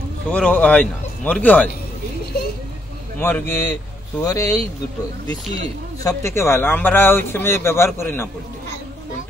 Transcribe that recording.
শুয়োর হয় না, মুরগি হয়। মুরগি, শুয়োর এই দুটো দেশি সব থেকে ভালো। আমরা ওই সময় ব্যবহার করি না পোলট্রি।